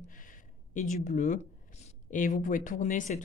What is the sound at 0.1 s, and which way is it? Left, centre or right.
Speech, left.